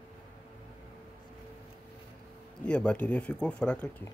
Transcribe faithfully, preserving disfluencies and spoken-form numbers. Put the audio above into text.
E a bateria ficou fraca aqui.